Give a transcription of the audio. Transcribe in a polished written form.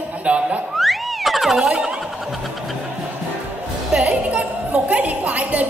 Anh đền đó. Trời ơi, bể có một cái điện thoại đền.